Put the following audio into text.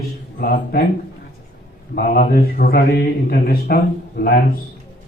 Blood Bank, Bangladesh Rotary International, Lions.